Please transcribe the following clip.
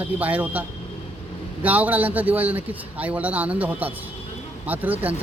बाहेर होता. गावाकडे आल्यानंतर दिवाळीला नक्कीच आईवडिलांना आनंद होताच, मात्र त्यांचा.